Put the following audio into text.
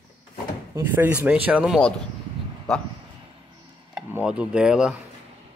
Infelizmente era no módulo, tá? O módulo dela.